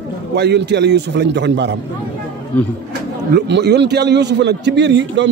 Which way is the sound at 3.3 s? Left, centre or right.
Right.